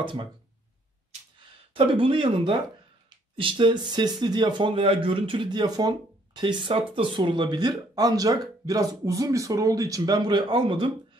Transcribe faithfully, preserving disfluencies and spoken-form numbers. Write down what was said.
Atmak. Tabii bunun yanında işte sesli diyafon veya görüntülü diyafon tesisatı da sorulabilir. Ancak biraz uzun bir soru olduğu için ben buraya almadım.